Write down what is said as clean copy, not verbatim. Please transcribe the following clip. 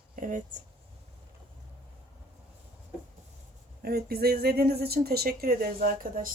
Evet. Evet, bizi izlediğiniz için teşekkür ederiz arkadaşlar.